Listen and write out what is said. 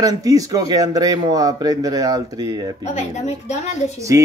Garantisco che andremo a prendere altri Happy Meal. Vabbè, da McDonald's ci Sì.